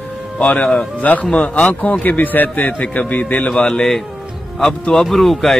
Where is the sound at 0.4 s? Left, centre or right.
Left.